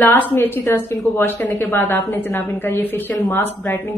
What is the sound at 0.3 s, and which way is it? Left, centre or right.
A woman's voice, left.